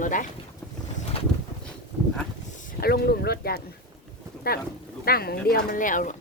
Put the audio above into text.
เราได้ เอาลงหลุมรถจาก ตั้งหมองเดียวมันแล้ว.